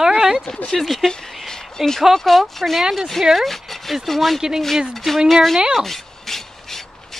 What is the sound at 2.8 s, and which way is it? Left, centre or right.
Speech, centre.